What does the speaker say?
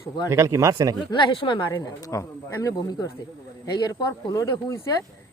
হেকাল কি মারছে নাকি? না, সে সময় মারে না, এমনি বমি করছে। এরপর ফ্লোরে হইছে।